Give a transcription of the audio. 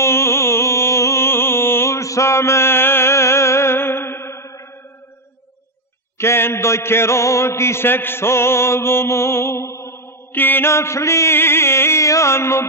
Με και εν το καιρό της εξόδου μου την αθλίαν μου.